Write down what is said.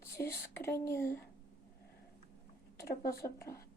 Ці скрині треба забрати.